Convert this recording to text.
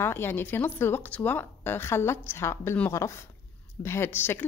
يعني في نص الوقت وخلطتها بالمغرف بهذا الشكل.